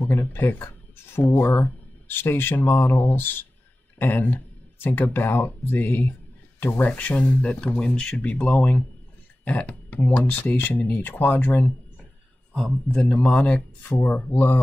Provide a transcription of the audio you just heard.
We're going to pick 4 station models and think about the direction that the winds should be blowing at one station in each quadrant. The mnemonic for